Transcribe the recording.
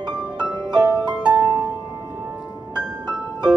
(no speech)